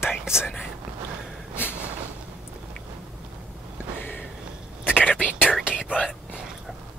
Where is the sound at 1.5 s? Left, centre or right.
Left.